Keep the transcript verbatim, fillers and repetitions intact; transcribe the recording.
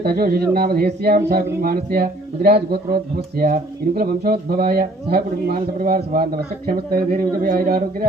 తజోషినామధేయస్యాం సహ కుటుంబానస్య ముదిరాజ్ గోత్రోద్భవస్య ఇనుకుల వంశోద్భవాయ సహ కుటుంబాన సపరివార సబాంధవస్య క్షేమస్థైర్యధైర్యవిజయారోగ్య.